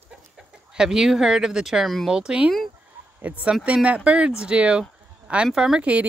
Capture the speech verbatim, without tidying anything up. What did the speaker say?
Have you heard of the term molting? It's something that birds do. I'm Farmer Katie.